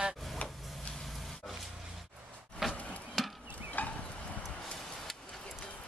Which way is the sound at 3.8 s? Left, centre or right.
Left.